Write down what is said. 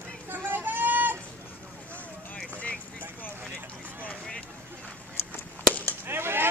Go Ravens! All right, 6, be smart with it. Be smart with it.